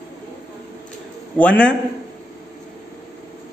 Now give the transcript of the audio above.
Wana.